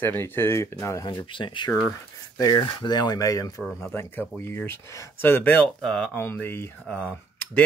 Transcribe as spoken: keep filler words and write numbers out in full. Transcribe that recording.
seventy-two, but not a hundred percent sure there. But they only made them for, I think, a couple years. So the belt uh, on the uh,